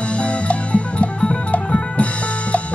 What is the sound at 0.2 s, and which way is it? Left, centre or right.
Music, left.